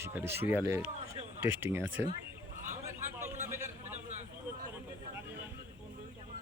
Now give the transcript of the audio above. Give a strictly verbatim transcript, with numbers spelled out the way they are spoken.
শিকারি সিরিয়ালে টেস্টিংয়ে আছে।